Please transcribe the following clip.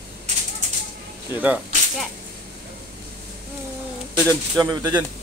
Okey dah. Ya. Deterjen, jom ambil deterjen.